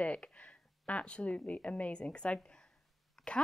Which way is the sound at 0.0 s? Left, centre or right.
Left.